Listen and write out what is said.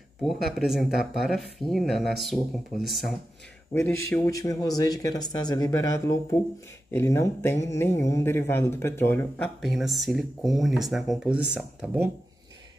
Por apresentar parafina na sua composição, o Elixir Ultime Rosé de Kerastase Liberado Low Poo, ele não tem nenhum derivado do petróleo, apenas silicones na composição, tá bom?